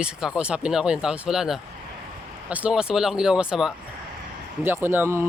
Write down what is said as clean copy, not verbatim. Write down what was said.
Kakausapin na ako yan, tapos wala na. As long as wala akong ginawa masama, hindi ako na.